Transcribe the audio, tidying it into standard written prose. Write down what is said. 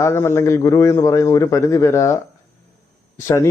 വ്യാഴം അല്ലെങ്കിൽ ഗുരു എന്ന് പറയുന്ന ഒരു പരിധി വരെ ശനി.